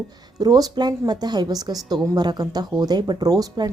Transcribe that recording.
Rose plant ಮತ್ತು hibiscus ತೊಗೊಂಬರಕ್ಕಂತ ಹೋದೆ, but rose plant.